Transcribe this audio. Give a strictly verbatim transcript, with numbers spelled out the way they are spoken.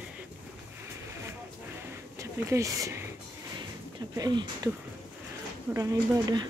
Capek guys, capek nih tuh orang ibadah.